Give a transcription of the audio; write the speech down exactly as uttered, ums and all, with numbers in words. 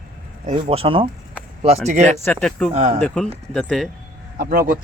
এই বসানো প্লাস্টিকের। টেক্সচারটা একটু হ্যাঁ। দেখুন যাতে আপনারা করতে।